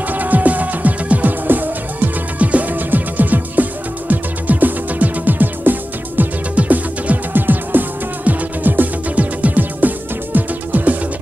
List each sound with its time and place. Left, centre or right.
0.1 s music: right